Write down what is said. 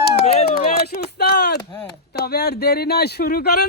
বেশ বেশ উস্তাদ, তবে আর দেরি না, শুরু করেন।